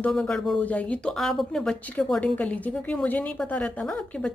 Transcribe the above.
में गड़बड़ हो जाएगी। तो आप अपने बच्चे के अकॉर्डिंग कर लीजिए, क्योंकि मुझे नहीं पता रहता ना आपके बच्चे।